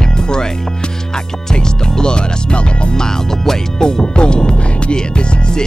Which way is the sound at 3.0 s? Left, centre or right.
Centre.